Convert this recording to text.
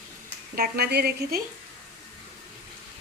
ঢাকনা দিয়ে রেখে দিই।